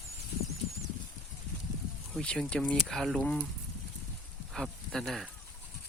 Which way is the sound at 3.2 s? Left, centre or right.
Left.